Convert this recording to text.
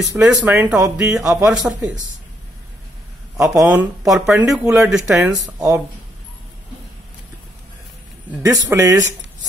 Displacement of the upper surface upon perpendicular distance of displaced.